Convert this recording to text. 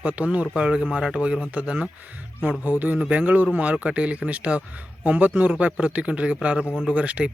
2100 ರೂಪಾಯಿವರೆಗೆ ಮಾರಾಟವಾಗಿರುವಂಥದ್ದನ್ನು ನೋಡಬಹುದು. ಇನ್ನು ಬೆಂಗಳೂರು ಮಾರುಕಟ್ಟೆಯಲ್ಲಿ ಕನಿಷ್ಠ 900 ರೂಪಾಯಿ ಪ್ರತಿ ಕ್ವಿಂಟಲ್ಗೆ ಪ್ರಾರಂಭಗೊಂಡು ಗರಿಷ್ಠ.